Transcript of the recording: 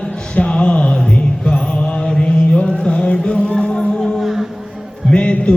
లక్షాధికారి ఒకడు.